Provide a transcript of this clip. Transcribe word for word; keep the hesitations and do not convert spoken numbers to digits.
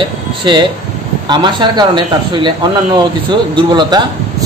সে আমাশার কারণে তার শরীরে অন্যান্য কিছু দুর্বলতা।